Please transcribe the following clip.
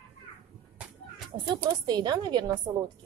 Ось простий, да, навірно, солодкий?